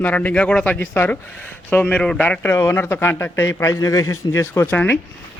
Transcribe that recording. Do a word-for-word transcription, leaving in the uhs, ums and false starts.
చెప్తున్నారండి. ఇంకా కూడా తగ్గిస్తారు. సో మీరు డైరెక్ట్ ఓనర్తో కాంటాక్ట్ అయ్యి ప్రైస్ నెగోషియేషన్ చేసుకోవచ్చు అండి.